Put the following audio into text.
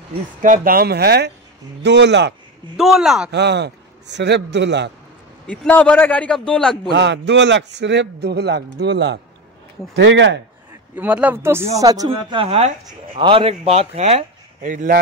इसका दाम है 2 लाख। 2 लाख? हाँ, सिर्फ 2 लाख। इतना बड़ा गाड़ी का आप 2 लाख बोले? हाँ, 2 लाख, सिर्फ 2 लाख, 2 लाख। ठीक है। मतलब तो सच है। और एक बात है,